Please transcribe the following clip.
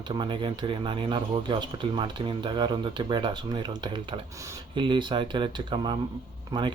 ಮನೆಗೆ ಅಂತೀರಿ, ನಾನೇನಾದ್ರು ಹೋಗಿ ಹಾಸ್ಪಿಟಲ್ ಮಾಡ್ತೀನಿ ಅಂದಾಗ ಅರುಂಧತಿ ಬೇಡ, ಸುಮ್ಮನೆ ಇರು ಅಂತ ಹೇಳ್ತಾಳೆ. ಇಲ್ಲಿ ಸಾಹಿತ್ಯ ಚಿಕ್ಕಮ್ಮ ಮನೆ.